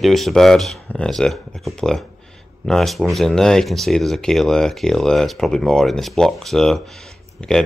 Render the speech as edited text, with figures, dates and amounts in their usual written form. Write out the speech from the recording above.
Do so bad. There's a couple of nice ones in there. You can see there's a keel there, keel there. There's probably more in this block. So again,